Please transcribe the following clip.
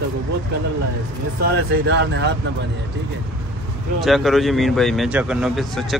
बहुत कलर لائے اس میں، یہ سارے سیدار نے ہاتھ نہ بنے ہیں، ٹھیک ہے۔ چیک کرو جی امین بھائی، میں چیک کرنا پیا، چیک۔